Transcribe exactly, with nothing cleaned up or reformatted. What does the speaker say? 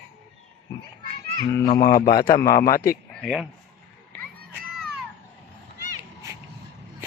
Ng mga bata, mga kamatik. Ayan.